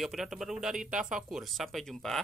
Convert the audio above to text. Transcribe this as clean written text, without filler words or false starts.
Video terbaru dari Tafakur. Sampai jumpa.